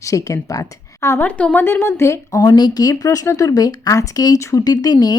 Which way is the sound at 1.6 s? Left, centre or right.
Left.